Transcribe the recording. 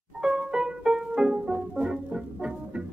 (no speech)